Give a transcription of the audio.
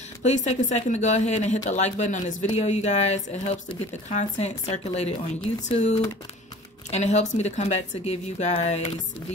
Please take a second to go ahead and hit the like button on this video, you guys. It helps to get the content circulated on YouTube, and it helps me to come back to give you guys the